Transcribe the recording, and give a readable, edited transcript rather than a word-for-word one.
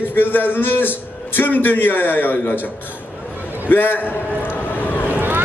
Tekbirleriniz tüm dünyaya yayılacak. Ve